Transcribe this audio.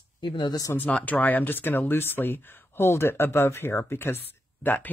Even though this one's not dry, I'm just going to loosely hold it above here because that